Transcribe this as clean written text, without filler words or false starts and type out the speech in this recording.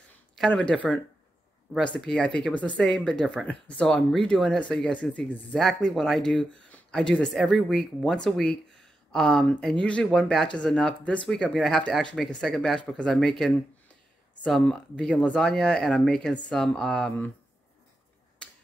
Kind of a different recipe. I think it was the same, but different. So I'm redoing it so you guys can see exactly what I do. I do this every week, once a week. And usually one batch is enough. This week I'm going to have to actually make a second batch because I'm making some vegan lasagna and I'm making some